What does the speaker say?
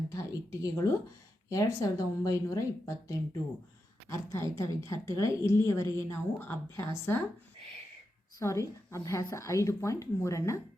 ಇಟ್ಟಿಗೆಗಳು 2928. ಅರ್ಥ ಆಯ್ತಾ ವಿದ್ಯಾರ್ಥಿಗಳೇ? ಇಲ್ಲಿಯವರೆಗೆ ನಾವು ಅಭ್ಯಾಸ 5.3ನ್ನು.